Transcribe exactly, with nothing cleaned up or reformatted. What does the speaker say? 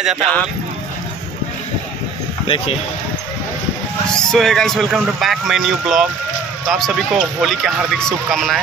जाता है होली। देखिए। So hey guys, welcome to back my new blog. तो आप सभी को होली के हार्दिक शुभकामनाएं।